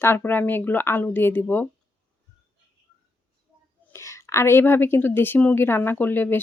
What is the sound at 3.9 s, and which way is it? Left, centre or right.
A woman's voice, left.